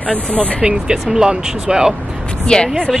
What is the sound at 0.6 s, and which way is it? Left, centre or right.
Speech, right.